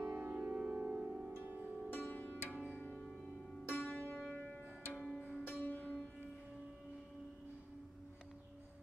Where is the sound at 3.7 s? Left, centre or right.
Left.